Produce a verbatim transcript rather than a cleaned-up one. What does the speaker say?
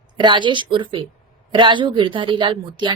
રાજેશ ઉર્ફે રાજુ ગિરધારીલાલ મોતિયાણી.